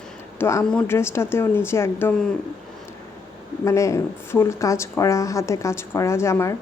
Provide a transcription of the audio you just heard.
তো আম্মুর ড্রেসটাতেও নিচে একদম মানে ফুল কাজ করা, হাতে কাজ করা জামার।